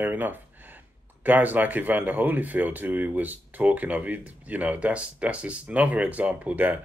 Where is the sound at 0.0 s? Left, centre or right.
Right.